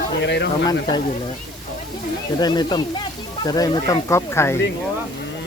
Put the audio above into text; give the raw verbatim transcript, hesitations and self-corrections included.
มีอะไรเนาะ เขามั่นใจอยู่แล้ว จะได้ไม่ต้องจะได้ไม่ต้องก๊อปใคร